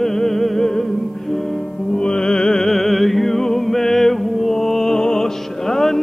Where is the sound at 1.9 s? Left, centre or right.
Left.